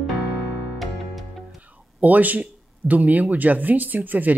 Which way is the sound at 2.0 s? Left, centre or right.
Right.